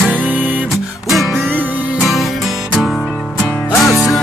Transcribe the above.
Dreams with me.